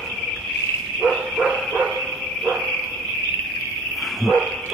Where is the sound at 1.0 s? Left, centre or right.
Centre.